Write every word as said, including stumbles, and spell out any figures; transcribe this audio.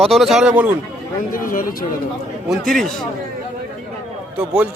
কত হলে ছাড়বে বলুন? উনত্রিশ হলে ছেড়ে দেবো। উনত্রিশ তো বল।